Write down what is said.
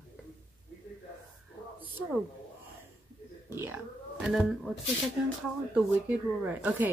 So, yeah. And then what's the second one called? The Wicked Will Rise. Okay.